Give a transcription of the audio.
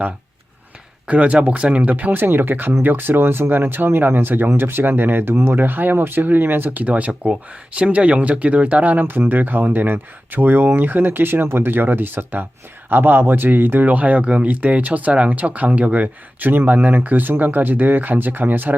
그러자 목사님도 평생 이렇게 감격스러운 순간은 처음이라면서 영접 시간 내내 눈물을 하염없이 흘리면서 기도하셨고 심지어 영접 기도를 따라하는 분들 가운데는 조용히 흐느끼시는 분도 여럿 있었다. 아바 아버지, 이들로 하여금 이때의 첫사랑, 첫 감격을 주님 만나는 그 순간까지 늘 간직하며 살아.